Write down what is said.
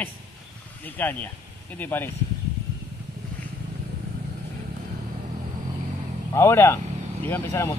De caña, ¿qué te parece? Ahora le voy a empezar a mostrar.